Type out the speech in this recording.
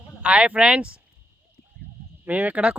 Hi friends, మేము ఇక్కడ.